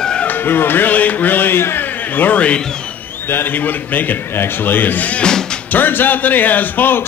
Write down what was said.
We were really, really worried that he wouldn't make it, actually. And turns out that he has, folks.